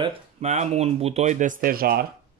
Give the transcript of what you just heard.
Mai am un butoi de stejar.